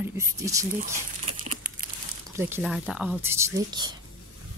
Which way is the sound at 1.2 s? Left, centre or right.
Centre.